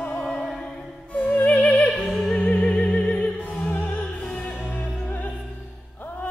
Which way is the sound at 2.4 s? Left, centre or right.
Left.